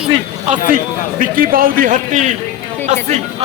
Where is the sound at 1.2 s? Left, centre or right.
Right.